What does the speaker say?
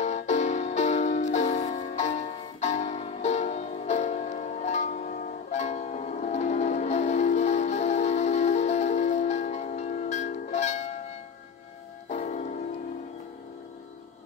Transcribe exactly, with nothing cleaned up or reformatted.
(no speech)